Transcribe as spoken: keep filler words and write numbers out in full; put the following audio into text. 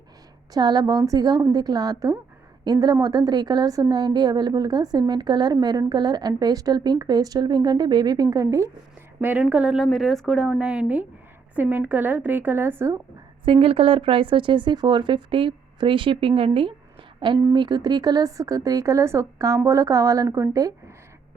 చాలా బౌన్సీగా ఉంది క్లాత్. ఇందులో మొత్తం త్రీ కలర్స్ ఉన్నాయండి అవైలబుల్గా. Cement colour, maroon colour and pastel pink. Pastel pink అంటే బేబీ పింక్ అండి. మెరూన్ కలర్లో మిర్రర్స్ కూడా ఉన్నాయండి. Cement colour, three colours. Single colour price వచ్చేసి four fifty, free shipping అండి. అండ్ మీకు three colours three colours ఒక కాంబోలో కావాలనుకుంటే.